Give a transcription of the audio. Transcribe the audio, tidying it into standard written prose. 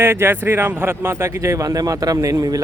జై శ్రీరామ్, భరత్ మాతాకి జై, వందే మాతరం. నేను మీ.